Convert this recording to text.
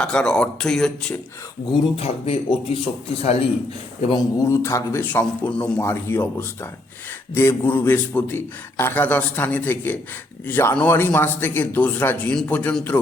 থাকার অর্থই হচ্ছে গুরু থাকবে অতি শক্তিশালী এবং গুরু থাকবে সম্পূর্ণ মার্গী অবস্থায়। দেবগুরু বৃহস্পতি একাদশ স্থানে থেকে জানুয়ারি মাস থেকে 2রা জুন পর্যন্ত।